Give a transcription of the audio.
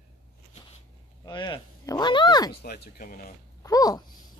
Oh yeah. It went on. Christmas lights are coming on. Cool.